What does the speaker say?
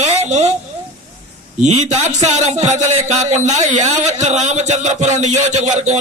ఈ దాక్షారం ప్రజలే కాకుండా యావత్ రామచంద్రపురం నియోజకవర్గం.